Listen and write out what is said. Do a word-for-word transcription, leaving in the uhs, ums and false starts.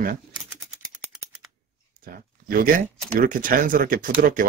자, 요게 요렇게 자연스럽게 부드럽게.